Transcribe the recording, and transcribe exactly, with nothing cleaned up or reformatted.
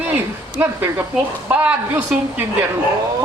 เงินเป็นกระปุกบ้านอยู่ซุมกินเย็น